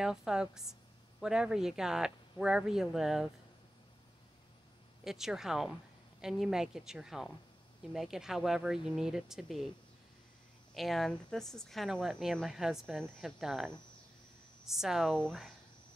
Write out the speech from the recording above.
Know, folks, whatever you got, wherever you live, it's your home, and you make it your home. You make it however you need it to be. And this is kind of what me and my husband have done. So